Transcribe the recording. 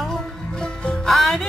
I